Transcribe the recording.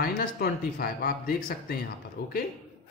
-25, आप देख सकते हैं यहाँ पर, ओके।